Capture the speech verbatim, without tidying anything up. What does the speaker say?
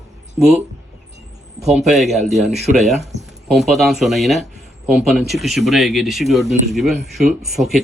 Bu pompaya geldi, yani şuraya. Pompadan sonra yine pompanın çıkışı buraya gelişi gördüğünüz gibi şu soket.